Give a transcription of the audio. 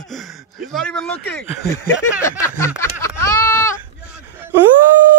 He's not even looking.